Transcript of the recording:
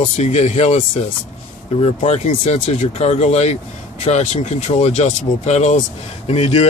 So you get hill assist, the rear parking sensors, your cargo light, traction control, adjustable pedals, and you do